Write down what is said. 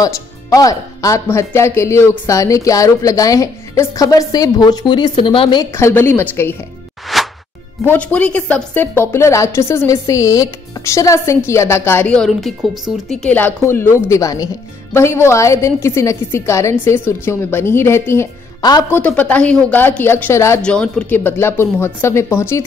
और आत्महत्या के लिए उकसाने के आरोप लगाए हैं। इस खबर से भोजपुरी सिनेमा में खलबली मच गई है। भोजपुरी के सबसे पॉपुलर एक्ट्रेसेस में से एक अक्षरा सिंह की अदाकारी और उनकी खूबसूरती के लाखों लोग दीवाने हैं। वहीं वो आए दिन किसी न किसी कारण से सुर्खियों में बनी ही रहती हैं। आपको तो पता ही होगा कि अक्षरा जौनपुर के बदलापुर महोत्सव में पहुंची।